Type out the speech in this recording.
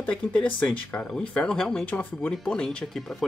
Até que interessante, cara. O Inferno realmente é uma figura imponente aqui pra